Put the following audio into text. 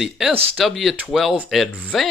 The SW12 Advanced.